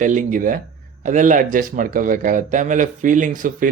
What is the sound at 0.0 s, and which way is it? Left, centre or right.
A man's voice, right.